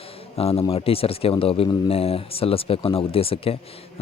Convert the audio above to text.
ನಮ್ಮ ಟೀಚರ್ಸ್ಗೆ ಒಂದು ಅಭಿನಂದನೆ ಸಲ್ಲಿಸಬೇಕು ಅನ್ನೋ ಉದ್ದೇಶಕ್ಕೆ.